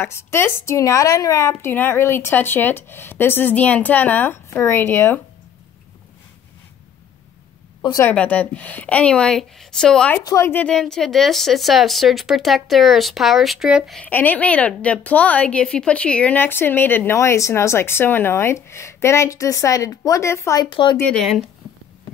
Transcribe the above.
This, do not unwrap, do not really touch it. This is the antenna for radio. Oh, sorry about that. Anyway, so I plugged it into this. It's a surge protector or power strip, and it made the plug, if you put your ear next to it, made a noise, and I was like so annoyed. Then I decided, what if I plugged it in?